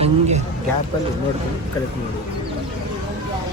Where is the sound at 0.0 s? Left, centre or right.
Centre.